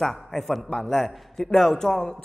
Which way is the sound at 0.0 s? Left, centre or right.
Centre.